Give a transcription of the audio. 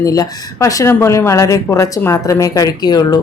ഭക്ഷണം പോലും വളരെ കുറച്ച് മാത്രമേ കഴിക്കുകയുള്ളൂ.